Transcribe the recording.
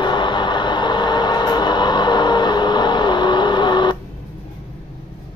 (no speech)